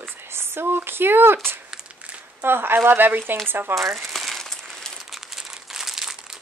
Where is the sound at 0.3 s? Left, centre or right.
Right.